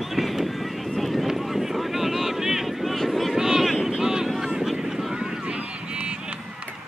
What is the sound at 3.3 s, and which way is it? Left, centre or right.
Vehicle, centre.